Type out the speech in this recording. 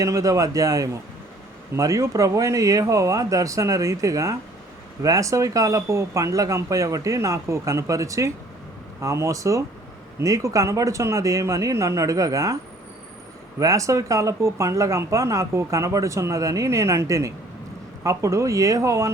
8వ అధ్యాయము. మరియు ప్రభువైన యెహోవా దర్శన రీతిగా వేసవికాలపు పండ్ల గంప ఒకటి నాకు కనుపరిచి, ఆమోసు, నీకు కనబడుచున్నది ఏమని నన్ను అడుగగా, వేసవికాలపు పండ్ల గంప నాకు కనబడుచున్నదని నేనంటిని. అప్పుడు యెహోవా.